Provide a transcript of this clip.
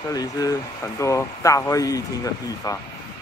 这里是很多大会议厅的地方。